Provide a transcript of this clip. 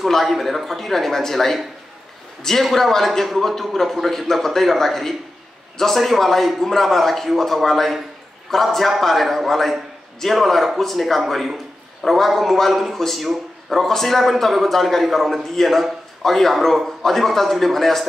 लागि भनेर खटिरहने मान्छेलाई जे कुरा उहाँले देख्नुभयो त्यो कुरा फोटो खिच्न खोज्दै गर्दाखेरि जसरी उहाँलाई गुमरामा राखियो अथवा उहाँलाई करापझ्याप पारेर उहाँलाई जेलमा लगेर कोच्ने काम गरियो र उहाँको मोबाइल पनि खोसियो र कसैलाई पनि तपाईँको जानकारी गराउन दिइएन। अघि हाम्रो अधिवक्ताज्यूले भने जस्तै।